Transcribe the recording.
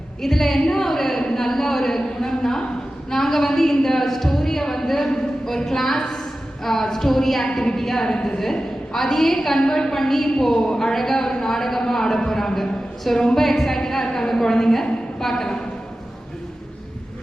இதில் என்ன ஒரு நல்ல ஒரு குணம்னா, நாங்கள் வந்து இந்த ஸ்டோரியை வந்து ஒரு கிளாஸ் ஸ்டோரி ஆக்டிவிட்டியாக இருந்தது, அதையே கன்வெர்ட் பண்ணி இப்போது அழகாக ஒரு நாடகமாக ஆட போகிறாங்க. ஸோ ரொம்ப எக்ஸைட்டடாக இருக்காங்க குழந்தைங்க. பார்க்கலாம்.